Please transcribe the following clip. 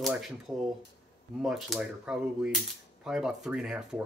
Action pole, much lighter, probably about 3.5, 4